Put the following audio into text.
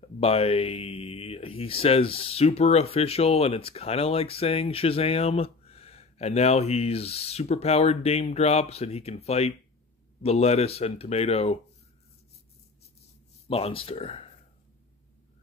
He says super official, and it's kind of like saying Shazam. And now he's superpowered Dame Drops, and he can fight the lettuce and tomato monster.